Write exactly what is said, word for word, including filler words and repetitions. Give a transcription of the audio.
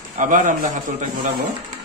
আবার আমরা হাতলটা ঘোরাবো।